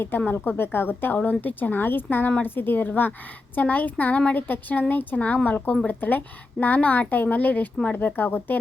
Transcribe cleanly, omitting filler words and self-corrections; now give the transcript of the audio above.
ಮಲ್ಕೋಬೇಕಾಗುತ್ತೆ. ಅವಳಂತೂ ಚೆನ್ನಾಗಿ ಸ್ನಾನ ಮಾಡಿಸಿದ್ದೀವಲ್ವ, ಚೆನ್ನಾಗಿ ಸ್ನಾನ ಮಾಡಿದ ತಕ್ಷಣವೇ ಚೆನ್ನಾಗಿ ಮಲ್ಕೊಂಡ್ಬಿಡ್ತಾಳೆ. ನಾನು ಆ ಟೈಮಲ್ಲಿ ರೆಸ್ಟ್ ಮಾಡಬೇಕಾಗುತ್ತೆ.